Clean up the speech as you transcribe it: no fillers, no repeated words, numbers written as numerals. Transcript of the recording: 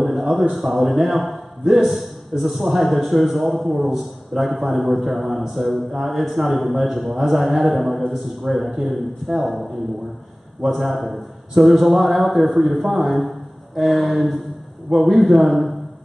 And others followed. And now this is a slide that shows all the portals that I can find in North Carolina. So it's not even legible. As I added them, I go, this is great. I can't even tell anymore what's out there. So there's a lot out there for you to find. And what we've done